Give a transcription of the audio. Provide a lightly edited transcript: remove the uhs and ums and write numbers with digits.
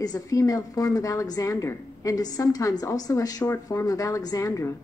Is a female form of Alexander, and is sometimes also a short form of Alexandra.